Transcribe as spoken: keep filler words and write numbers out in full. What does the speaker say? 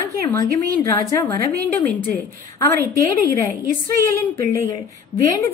மகிமையின் ராஜா வரவேண்டும் என்று அவரை தேடுகிற இஸ்ரவேலின் பிள்ளைகள் வேண்டுதல்.